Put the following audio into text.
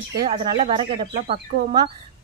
அதை நல்லா விறகடுப்பில் பக்குவமாக.